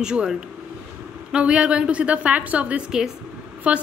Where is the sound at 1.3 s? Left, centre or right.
Right.